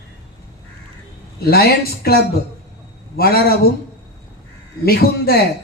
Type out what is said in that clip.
Lions club வளரவும் மிகுந்த.